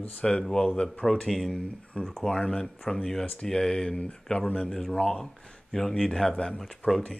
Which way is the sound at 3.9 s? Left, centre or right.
Left.